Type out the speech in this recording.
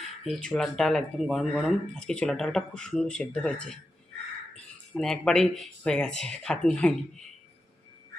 এই ছোলার ডাল একদম গরম গরম। আজকে ছোলার ডালটা খুব সুন্দর সেদ্ধ হয়েছে, মানে একবারেই হয়ে গেছে, খাটনি হয়নি।